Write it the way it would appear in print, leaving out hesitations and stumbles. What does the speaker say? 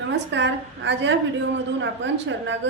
नमस्कार, आज या व्हिडिओमधून आपण शरणागत.